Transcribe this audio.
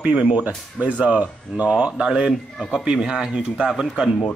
Pi 11 này, bây giờ nó đã lên ở copy 12 nhưng chúng ta vẫn cần một.